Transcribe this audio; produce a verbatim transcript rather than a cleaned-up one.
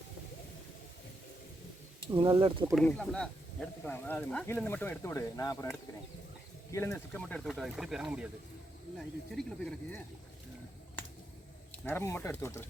நீங்கள் நல்ல இடத்துல போடுங்க. எடுத்துக்கலாம். அது கீழேருந்து மட்டும் எடுத்து விடு, நான் அப்புறம் எடுத்துக்கிறேன். கீழேருந்து சிக்கை மட்டும் எடுத்து விட்டு, திருப்பி இறங்க முடியாது. இல்லை, இது செடிக்குள்ள போய் கிடக்கு. நரம்பு மட்டும் எடுத்து விட்டுரு.